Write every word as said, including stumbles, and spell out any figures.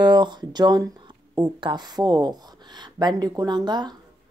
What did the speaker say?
John Okafor. Bandeko na nga.